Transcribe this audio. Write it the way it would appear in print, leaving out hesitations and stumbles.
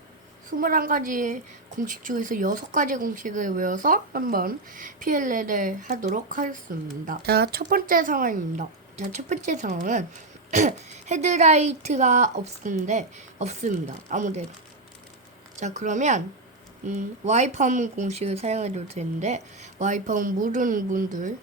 21가지 공식 중에서 6가지 공식을 외워서 한번 PLL을 하도록 하겠습니다. 자, 첫 번째 상황입니다. 자, 첫 번째 상황은 헤드라이트가 없습니다. 아무데나. 자, 그러면 와이퍼문 공식을 사용해도 되는데 와이퍼문 모르는 분들.